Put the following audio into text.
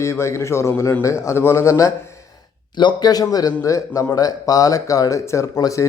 ഈ ബൈക്കിന് ഷോറൂമിലുണ്ട്. അതുപോലെ തന്നെ ലൊക്കേഷൻ വരുന്നത് നമ്മുടെ പാലക്കാട് ചെർപ്പുളശ്ശേരി.